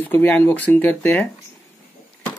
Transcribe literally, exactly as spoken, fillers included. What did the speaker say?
इसको भी अनबॉक्सिंग करते हैं।